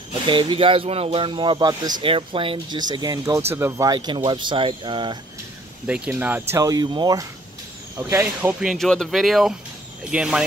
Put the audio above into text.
Okay, if you guys want to learn more about this airplane, just again go to the Viking website. They can tell you more. Okay, hope you enjoyed the video. Again, my